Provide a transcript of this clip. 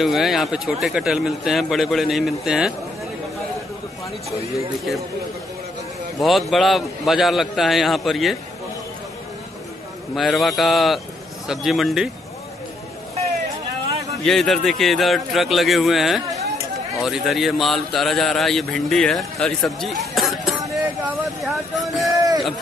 हुए हैं। यहाँ पे छोटे कटहल मिलते हैं, बड़े बड़े नहीं मिलते हैं। और ये देखिए बहुत बड़ा बाजार लगता है यहाँ पर, ये मैरवा का सब्जी मंडी। ये इधर देखिए, इधर ट्रक लगे हुए हैं और इधर ये माल उतारा जा रहा है। ये भिंडी है, हरी सब्जी। अब।